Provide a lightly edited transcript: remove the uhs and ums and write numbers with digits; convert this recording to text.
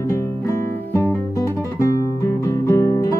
(no speech)